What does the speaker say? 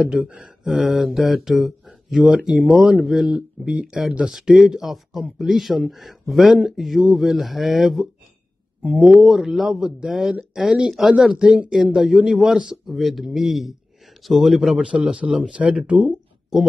That your Iman will be at the stage of completion when you will have more love than any other thing in the universe with me. So Holy Prophet ﷺ said to Umar.